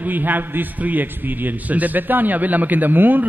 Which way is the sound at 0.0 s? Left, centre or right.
Right.